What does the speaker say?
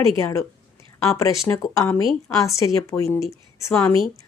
అడిగాడు. ఆ ప్రశ్నకు ఆమె ఆశ్చర్యపోయింది. స్వామి,